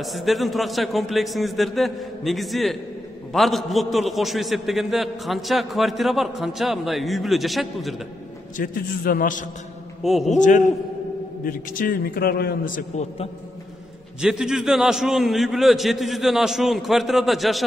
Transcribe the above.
Сиздердин турак жай комплексиңиздерде негизи баардык блокторду кошуп эсептегенде канча квартира бар, канча мындай үй бүлө жашайт бул жерде? 700дөн ашык. Ого! Бул жер бир кичи микрорайон десек болот да. 700дөн ашуун үй бүлө, 700дөн ашуун квартирада.